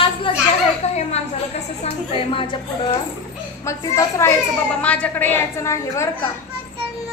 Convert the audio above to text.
आज लज्जा आहे का हे माणसाला? कसं सांगतंय माझ्या पुढं? मग तिथंच राहायचं बाबा, माझ्याकडे यायचं नाही बरं का.